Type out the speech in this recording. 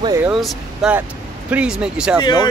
Wales, that please make yourself known.